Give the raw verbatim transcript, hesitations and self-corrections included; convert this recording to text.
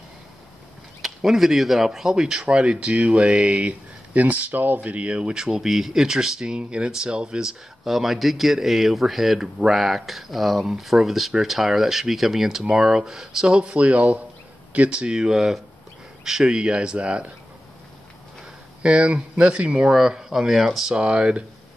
One video that I'll probably try to do a install video, which will be interesting in itself, is um, I did get a overhead rack um, for over the spare tire. That should be coming in tomorrow, so hopefully I'll get to uh, show you guys that. And nothing more on the outside.